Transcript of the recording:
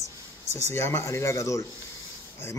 Ese se llama Halel Hagadol.